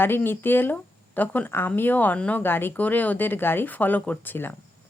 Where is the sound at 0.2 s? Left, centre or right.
Left.